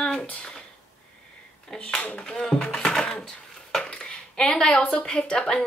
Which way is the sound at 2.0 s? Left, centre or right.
Left.